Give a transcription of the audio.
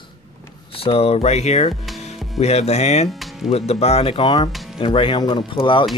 So right here we have the hand with the bionic arm, and right here I'm going to pull out.